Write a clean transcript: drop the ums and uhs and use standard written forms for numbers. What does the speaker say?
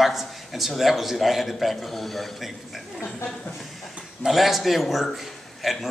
And so that was it. I had to pack the whole darn thing from that point. My last day of work at